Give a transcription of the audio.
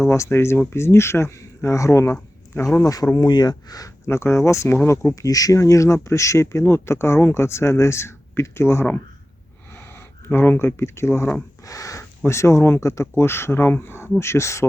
Власне візьмемо пізніше. Грона. Грона формує на кореневласному, грона крупніші, ніж на прищепі. Ну, така гронка — це десь під кілограм. Гронка під кілограм. Ось гронка також грам, ну, 600.